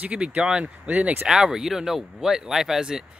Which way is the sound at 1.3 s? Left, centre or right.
Centre.